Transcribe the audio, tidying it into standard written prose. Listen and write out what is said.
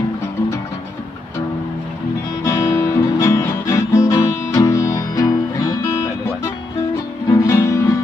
And 1.